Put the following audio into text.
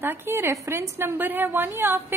कि ये reference number है 1 या।